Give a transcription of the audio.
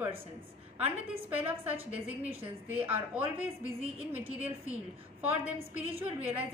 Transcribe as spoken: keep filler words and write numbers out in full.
Persons. Under the spell of such designations, they are always busy in material field. For them, spiritual realization.